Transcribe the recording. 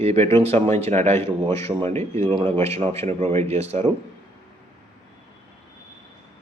ఇది బెడ్రూమ్కి సంబంధించిన అటాచ్డ్ వాష్రూమ్ అండి. ఇది కూడా మనకు western option provide చేస్తారు.